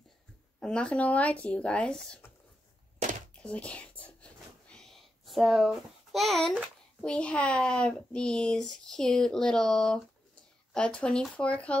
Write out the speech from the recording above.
I'm not gonna lie to you guys, because I can't. So then we have these cute little 24 color.